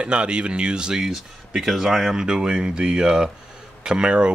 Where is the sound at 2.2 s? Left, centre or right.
Centre.